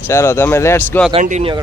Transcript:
ચાલો તમે let's go, continue.